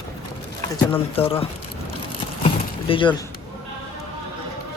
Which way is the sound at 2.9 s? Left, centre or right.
Centre.